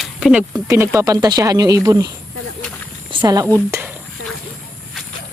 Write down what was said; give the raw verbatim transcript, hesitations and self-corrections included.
Pinag, pinagpapantasyahan yung ibon eh. Sa laod.